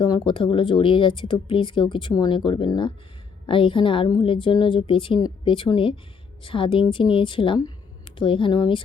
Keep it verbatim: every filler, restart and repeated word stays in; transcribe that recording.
তো আমার কথাগুলো জড়িয়ে যাচ্ছে, তো প্লিজ কেউ কিছু মনে করবেন না। আর এখানে আর্মহোলের জন্য যে পেছন পেছনে সাত ইঞ্চি নিয়েছিলাম, তো এখানেও আমি।